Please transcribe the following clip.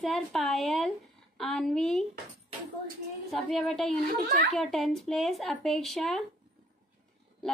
Sir, Payal, Anvi, Safia beta, you need to check your tens place. Apeksha.